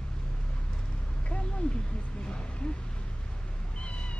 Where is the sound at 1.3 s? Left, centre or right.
Left.